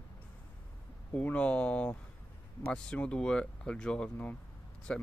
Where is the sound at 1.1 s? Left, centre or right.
Centre.